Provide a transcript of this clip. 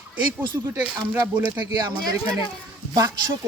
এই কচুকুটে আমরা বলে থাকি আমাদের এখানে বাক্স।